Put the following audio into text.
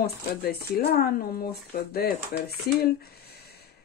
Mostră de silan, o mostră de persil.